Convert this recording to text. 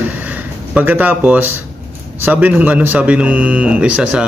Pagkatapos, sabi nung isa sa